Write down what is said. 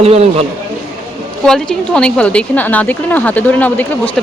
অনেক ভালো। কোয়ালিটি কিন্তু অনেক ভালো, দেখে না, না দেখলে না, হাতে ধরে না দেখলে বুঝতে।